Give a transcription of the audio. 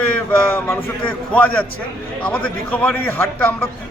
মানুষের থেকে খোয়া যাচ্ছে, আমাদের রিকভারি হারটা আমরা।